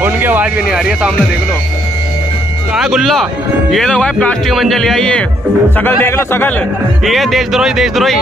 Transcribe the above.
उनकी आवाज भी नहीं आ रही है, सामने देख लो। कहाँ गुल्ला? ये तो भाई प्लास्टिक मंजिल है, ये शकल देख लो शकल, ये देशद्रोही देशद्रोही।